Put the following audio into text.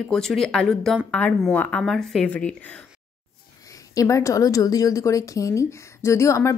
কচুরি, আলুর দম আর মোয়া আমার ফেভারিট। এবার চলো জলদি জলদি করে খেয়ে নিই। যদিও আমার।